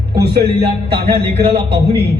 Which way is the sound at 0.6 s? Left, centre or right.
Right.